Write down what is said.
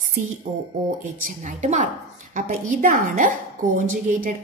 COOH എന്നായിട്ട് മാറും. അപ്പൊ ഇതാണ് കോഞ്ചുഗേറ്റഡ്.